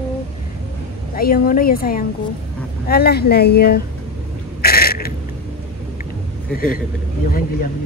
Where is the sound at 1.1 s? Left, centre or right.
Left.